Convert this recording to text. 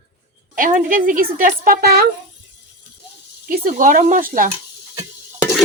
এখন দিতেছি কিছু তেজপাতা, কিছু গরম মশলা।